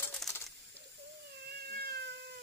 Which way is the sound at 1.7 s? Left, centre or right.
Right.